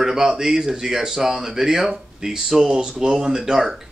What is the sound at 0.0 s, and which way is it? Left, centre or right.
Speech, centre.